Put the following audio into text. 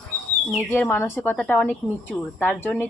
নিজের মানসিকতাটা অনেক নিচু, তার জন্যে।